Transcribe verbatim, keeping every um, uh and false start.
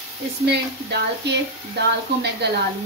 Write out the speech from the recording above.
इसमें डाल के दाल को मैं गला लूँ।